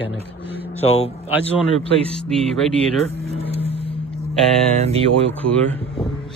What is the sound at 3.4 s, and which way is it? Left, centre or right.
Vehicle, centre.